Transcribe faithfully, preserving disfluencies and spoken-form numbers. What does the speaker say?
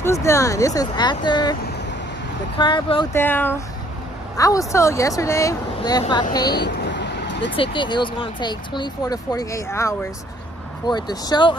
Was done. This is after the car broke down. I was told yesterday that if I paid the ticket, it was gonna take twenty-four to forty-eight hours for it to show